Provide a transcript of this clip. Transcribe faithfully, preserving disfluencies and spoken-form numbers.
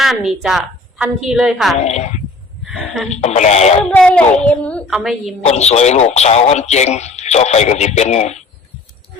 านนี่จะทันทีเลยค่ะ ธรรมดาละลูก เอาไม่ยิ้ม คนสวยลูกสาวคนเก่งต่อไปก็สิเป็น